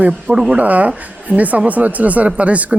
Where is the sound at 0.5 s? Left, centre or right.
Right.